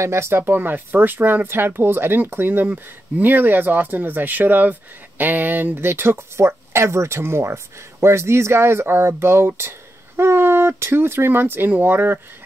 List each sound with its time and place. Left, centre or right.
0.0 s speech: right